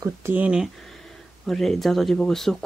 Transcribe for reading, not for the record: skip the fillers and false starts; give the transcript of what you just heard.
Biscottini, ho realizzato tipo questo.